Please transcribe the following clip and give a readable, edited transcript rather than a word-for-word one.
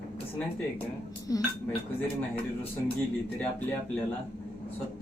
कसं माहितीये का, बायको जरी माहेरी रुसून गेली तरी आपल्याला स्वतः.